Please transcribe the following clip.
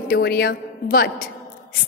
Victoria, but.